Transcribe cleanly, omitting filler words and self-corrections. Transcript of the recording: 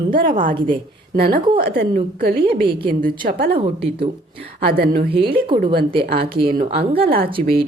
ಸುಂದರವಾಗಿದೆ. ನನಗೂ ಅದನ್ನು ಕಲಿಯಬೇಕೆಂದು ಚಪಲ ಹುಟ್ಟಿತು. ಅದನ್ನು ಹೇಳಿಕೊಡುವಂತೆ ಆಕೆಯನ್ನು ಅಂಗಲಾಚಿ.